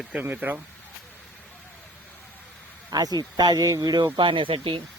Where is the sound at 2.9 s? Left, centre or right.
Right.